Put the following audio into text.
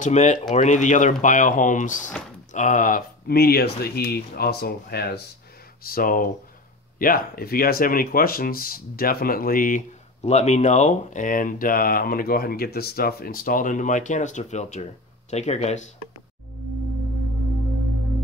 Ultimate or any of the other BioHomes medias that he also has. So yeah, if you guys have any questions, definitely let me know, and I'm going to go ahead and get this stuff installed into my canister filter. Take care, guys.